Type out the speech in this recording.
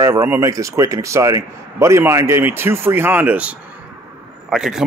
Ever. I'm gonna make this quick and exciting. A buddy of mine gave me two free Hondas. I could come